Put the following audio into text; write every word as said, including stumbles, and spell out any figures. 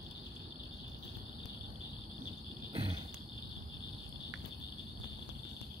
(no speech)